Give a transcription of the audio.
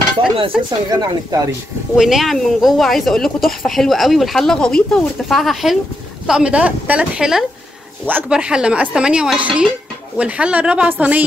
طقم أساسا غني عن التعريف. وناعم من جوه، عايزه أقول لكم تحفة حلوة قوي، والحله غويطه وارتفاعها حلو. الطقم ده 3 حلل، وأكبر حله مقاس 28، والحله الرابعة صينية.